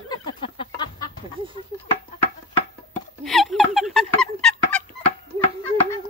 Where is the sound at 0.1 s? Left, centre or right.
Centre.